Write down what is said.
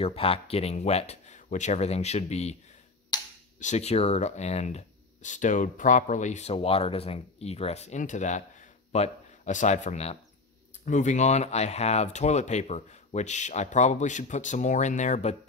Your pack getting wet, which everything should be secured and stowed properly so water doesn't egress into that. But aside from that, moving on, I have toilet paper, which I probably should put some more in there, but